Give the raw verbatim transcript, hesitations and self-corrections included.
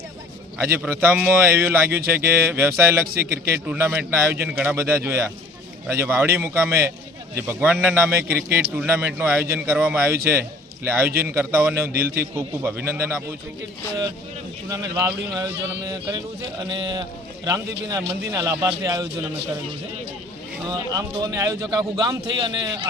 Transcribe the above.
આજે પ્રથમ એવું લાગ્યું છે કે વ્યવસાયલક્ષી ક્રિકેટ ટુર્નામેન્ટના આયોજન ઘણા બધા જોયા. આજે વાવડી મુકામે જે ભગવાનના નામે ક્રિકેટ ટુર્નામેન્ટનું આયોજન કરવામાં આવ્યું છે, એટલે આયોજનકર્તાઓને હું દિલથી ખૂબ ખૂબ અભિનંદન આપું છું. ક્રિકેટ ટુર્નામેન્ટ વાવડીનું આયોજન અમે કરેલું છે અને રામદેવપીરના મંદિરના લાભાર્થી આયોજન અમે કરેલું છે. અ, આમ તો અમે આયોજક આખું ગામ થઈ અને.